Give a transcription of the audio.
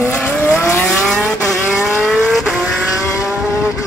(no speech)